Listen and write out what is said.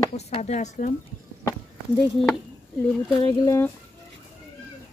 পর ছাদে আসলাম, দেখি লেবু চারাগুলো।